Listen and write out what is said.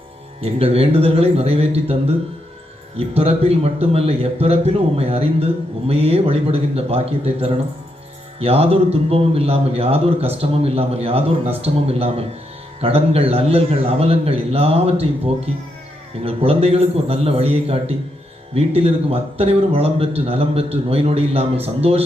எங்கள் வேண்டுதல்களை நிறைவேற்றி தந்து இப்பிறப்பில் மட்டுமல்ல எப்பிறப்பிலும் உம்மை அறிந்து உம்மையே வழிபடுகின்ற பாக்கியத்தை தரணும். யாதொரு துன்பமும் இல்லாமல், யாதொரு கஷ்டமும் இல்லாமல், யாதொரு நஷ்டமும் இல்லாமல், கடன்கள், அல்லல்கள், அவலங்கள் எல்லாவற்றையும் போக்கி எங்கள் குழந்தைகளுக்கு ஒரு நல்ல வழியை காட்டி வீட்டில் இருக்கும் அத்தனை பேரும் வளம் பெற்று நலம் பெற்று நோய் நொடி இல்லாமல் சந்தோஷ.